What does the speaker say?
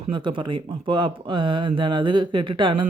എന്നൊക്കെ പറയും. അപ്പോൾ എന്താണ് അത് കേട്ടിട്ടാണ്.